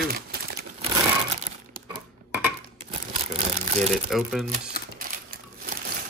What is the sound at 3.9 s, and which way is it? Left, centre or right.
Speech, centre.